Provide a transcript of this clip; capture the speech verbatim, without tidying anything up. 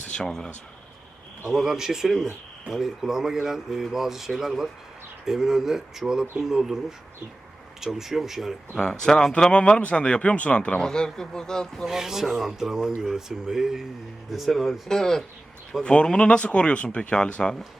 Seçemem biraz. Ama ben bir şey söyleyeyim mi? Yani kulağıma gelen e, bazı şeyler var. Evin önüne çuvala kum doldurmuş. Çalışıyormuş yani. Ha, sen antrenman var mı sende? Yapıyor musun antrenman? Ben her gün burada antrenmanlıyım. Sen antrenman göresin be. Desene abi. Evet. Bak, Formunu nasıl koruyorsun peki Halis abi?